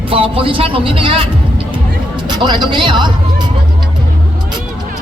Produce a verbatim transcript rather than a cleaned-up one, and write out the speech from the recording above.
บอก position ผมนิดนึงฮะ ตรงไหนตรงนี้เหรอ